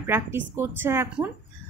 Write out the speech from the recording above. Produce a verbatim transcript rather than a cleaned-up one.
Practice করছে এখন।